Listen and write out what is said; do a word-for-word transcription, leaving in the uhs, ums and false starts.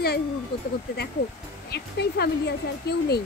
যায় হুড় করতে করতে। দেখো একটাই ফ্যামিলি আছে, আর কেউ নেই।